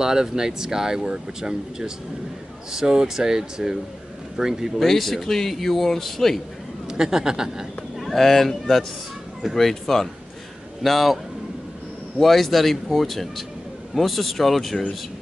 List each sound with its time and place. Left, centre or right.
0.0 s speech: centre
4.8 s a man's voice: centre
6.9 s speech: centre
8.0 s a man's voice: centre
12.2 s a man's voice: centre